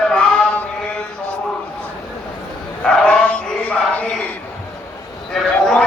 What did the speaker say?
লাল, নীল, সবুজ এবং এই বাহিনীর যে বহু।